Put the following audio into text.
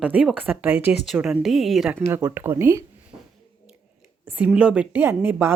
ఉంటుంది. ఒకసారి ట్రై చేసి చూడండి. ఈ రకంగా కొట్టుకొని సిమ్లో పెట్టి అన్నీ బాగా.